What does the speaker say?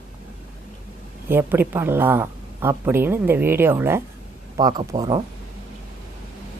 எப்படி பண்ணலாம் அப்படின்னு இந்த வீடியோவில் பார்க்க போகிறோம்.